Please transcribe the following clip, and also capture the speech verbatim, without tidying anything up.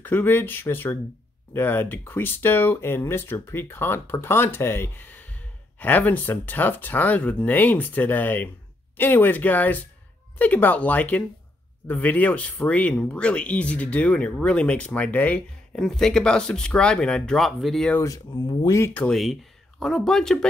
Kubich, Mister Uh, DeQuisto, and Mister Perconte. Having some tough times with names today. Anyways, guys, think about liking the video. It's free and really easy to do, and it really makes my day. And think about subscribing. I drop videos weekly on a bunch of